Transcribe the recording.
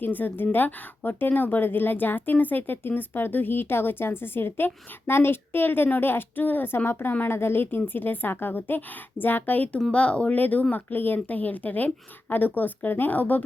ತಿನ್ನಿಸೋದ್ರಿಂದ ಹೊಟ್ಟೆ ನೋವು ಬರೋದಿಲ್ಲ. ಜಾಸ್ತಿನೂ ಸಹಿತ ತಿನ್ನಿಸ್ಬಾರ್ದು, ಹೀಟ್ ಆಗೋ ಚಾನ್ಸಸ್ ಇರುತ್ತೆ. ನಾನು ಎಷ್ಟು ಹೇಳಿದೆ ನೋಡಿ, ಅಷ್ಟು ಸಮ ಪ್ರಮಾಣದಲ್ಲಿ ತಿನ್ನಿಸಿದ್ರೆ ಸಾಕಾಗುತ್ತೆ. ಜಾಕಾಯಿ ತುಂಬ ಒಳ್ಳೆಯದು ಮಕ್ಕಳಿಗೆ ಅಂತ ಹೇಳ್ತಾರೆ, ಅದಕ್ಕೋಸ್ಕರನೇ ಒಬ್ಬೊಬ್ರು.